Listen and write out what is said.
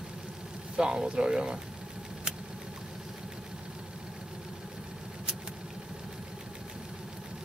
Fan vad tröga de är.